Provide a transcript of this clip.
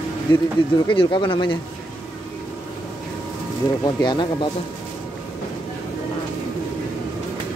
Jeruknya jeruk apa namanya? Jeruk Pontianak apa apa?